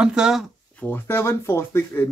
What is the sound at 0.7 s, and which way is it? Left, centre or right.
Speech, left.